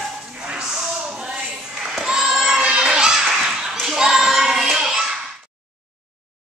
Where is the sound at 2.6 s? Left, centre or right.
Centre.